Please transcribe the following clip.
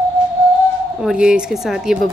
और ये इसके साथ ये।